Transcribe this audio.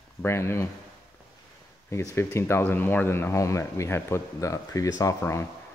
Brand new. I think it's 15,000 more than the home that we had put the previous offer on.